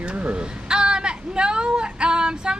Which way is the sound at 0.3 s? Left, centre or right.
Right.